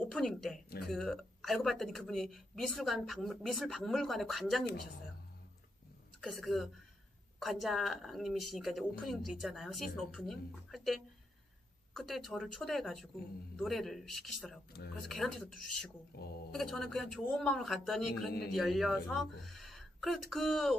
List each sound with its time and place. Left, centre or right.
0.0 s a woman's voice: centre
6.2 s a woman's voice: centre
16.1 s speech: left
16.5 s a woman's voice: centre